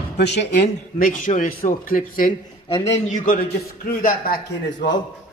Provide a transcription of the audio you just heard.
Push it in, make sure it sort of clips in, and then you got to just screw that back in as well.